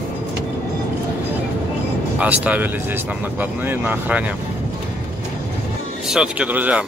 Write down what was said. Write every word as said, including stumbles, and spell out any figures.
Оставили здесь нам накладные на охране. Все-таки, друзья,